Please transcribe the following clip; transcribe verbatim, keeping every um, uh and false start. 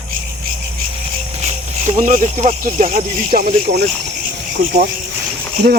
তো বন্ধুরা দেখতে পাচ্ছ, দেখা দিয়ে দিচ্ছে আমাদেরকে অনেকক্ষণ পর। কোথায়?